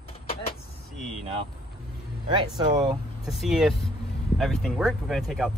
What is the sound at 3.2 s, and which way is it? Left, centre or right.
Speech, centre.